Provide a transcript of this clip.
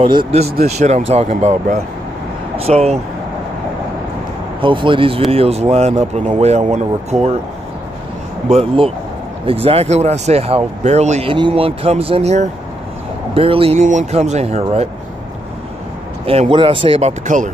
This is the shit I'm talking about, bro. So hopefully these videos line up in the way I want to record. But look, exactly what I say, how barely anyone comes in here. Barely anyone comes in here, right? And what did I say about the colors?